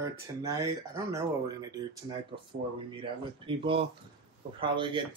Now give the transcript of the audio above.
Tonight, I don't know what we're going to do tonight before we meet up with people. We'll probably get